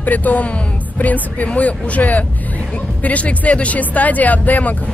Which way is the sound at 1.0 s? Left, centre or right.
Left.